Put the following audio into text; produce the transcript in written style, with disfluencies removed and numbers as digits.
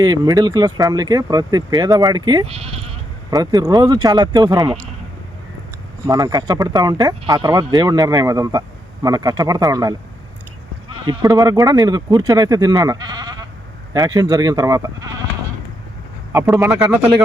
Middle class ఫ్యామిలీకి, ప్రతి పేదవాడికి ప్రతిరోజు చాలా అత్యవసరము. మనం కష్టపడతా ఉంటే ఆ తర్వాత దేవుడి నిర్ణయం అదంతా. మనం కష్టపడతా ఉండాలి. ఇప్పటి వరకు కూడా నేను కూర్చొని అయితే తిన్నాను యాక్సిడెంట్ జరిగిన తర్వాత. అప్పుడు మన కన్న తల్లి.